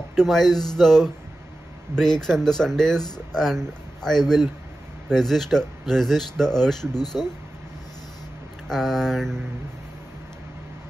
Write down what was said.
Optimize the breaks and the Sundays, and I will resist the urge to do so. And